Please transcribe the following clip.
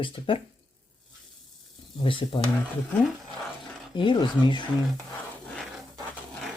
Ось тепер висипаємо крупу і розмішуємо.